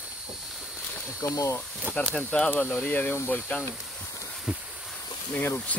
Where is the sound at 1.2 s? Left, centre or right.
Left.